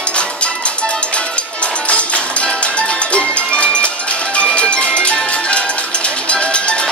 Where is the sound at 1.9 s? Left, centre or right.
Left.